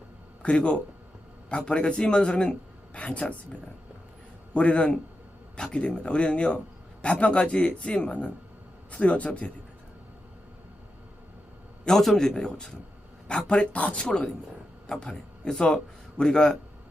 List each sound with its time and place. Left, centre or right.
0.4 s a man's voice: left
11.9 s a man's voice: centre